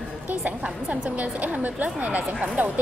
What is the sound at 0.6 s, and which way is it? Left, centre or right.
A woman's voice, right.